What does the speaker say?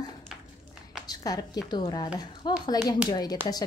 Chiqarib ketaveradi. Xohlagan joyiga tashlab.